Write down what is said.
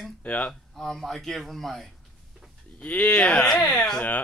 Yeah. I gave her my Yeah. Yeah.